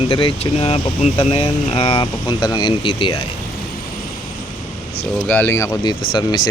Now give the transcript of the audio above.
Diretso na, papunta na yan, papunta ng NKTI. So galing ako dito sa.